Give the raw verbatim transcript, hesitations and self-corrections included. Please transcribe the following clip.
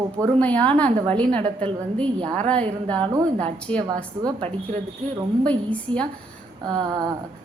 பொறுமையான அந்த வழி நடத்தல் வந்து யாராக இருந்தாலும் இந்த அட்சய வாஸ்துவை படிக்கிறதுக்கு ரொம்ப ஈஸியாக.